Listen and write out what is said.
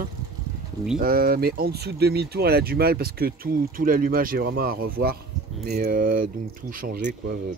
Oui. Mais en dessous de 2000 tours, elle a du mal parce que tout l'allumage est vraiment à revoir. Mais donc tout changer quoi.